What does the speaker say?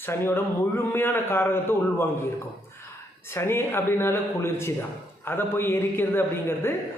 சனியோட முழுமையான காரகத்தை உள்வாங்கி இருக்கும். சனி அப்படின்னால குளிர்ச்சி தான். அதை போய் எரிக்கிறது அப்படிங்கிறது.